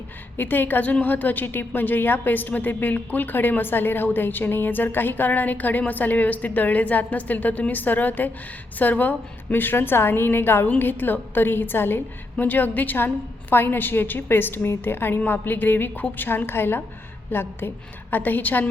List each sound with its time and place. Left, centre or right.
0.3 s a woman's voice: left